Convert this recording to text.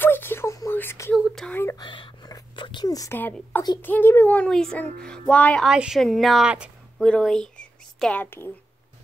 Freaking almost killed Dino. I'm gonna freaking stab you. Okay, can you give me one reason why I should not literally stab you?